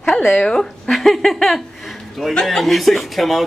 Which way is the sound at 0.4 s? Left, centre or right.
Centre.